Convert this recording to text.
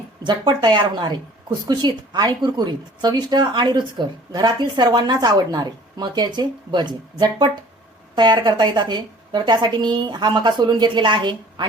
झटपट तयार होणारे, खुसखुशीत आणि कुरकुरीत, चविष्ट आणि रुचकर, घरातील सर्वांनाच आवडणारे मक्याचे भजे झटपट तयार करता येतात हे. तर त्यासाठी मी हा मका सोलून घेतलेला आहे आणि